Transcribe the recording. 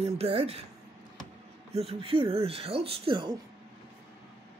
In bed, your computer is held still.